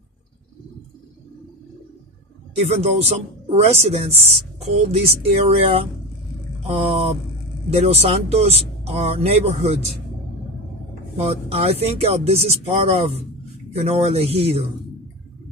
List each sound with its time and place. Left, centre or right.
2.5 s a woman's voice: right
11.1 s a woman's voice: right